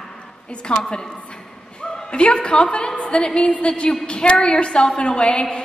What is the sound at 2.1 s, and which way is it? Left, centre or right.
A woman's voice, left.